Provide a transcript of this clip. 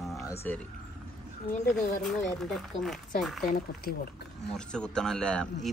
അത് ശരി. നീണ്ടു നിവർന്ന് വരണ്ടൊക്കെ മുറിച്ചതിനെ കുത്തി കൊടുക്കുക. മുറിച്ച് കുത്തണല്ലേ?